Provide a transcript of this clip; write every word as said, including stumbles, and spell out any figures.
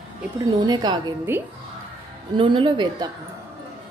ఇప్పుడు నూనె కాగింది, నూనెలో వేద్దాం.